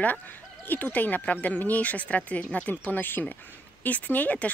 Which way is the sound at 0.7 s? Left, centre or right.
Left.